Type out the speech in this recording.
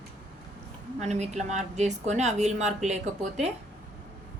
మనం ఇట్లా మార్క్ చేసుకొని ఆ వీల్ మార్క్ లేకపోతే.